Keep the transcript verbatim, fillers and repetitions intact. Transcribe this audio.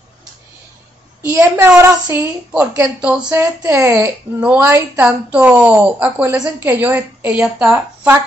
Y es mejor así porque entonces este, no hay tanto, acuérdense que yo, ella está.